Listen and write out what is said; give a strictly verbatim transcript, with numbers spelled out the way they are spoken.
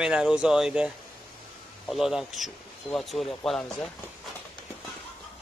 Ro'za oyida Allohdan kuch quvvat so'rab qolamiz.